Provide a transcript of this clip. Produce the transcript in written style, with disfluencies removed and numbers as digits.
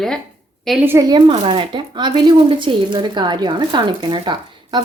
എലിശല്യം മാറാനായിട്ട് അവിൽ കൊണ്ട് ചെയ്യുന്നൊരു കാര്യമാണ് കാണിക്കുന്നത് കേട്ടോ.